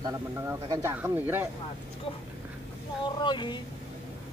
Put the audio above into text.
Dalam meneng kakean cangkem iki, rek. Waduh. Loro iki.